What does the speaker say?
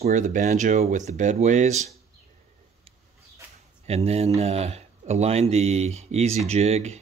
Square the banjo with the bedways, and then align the Easyjig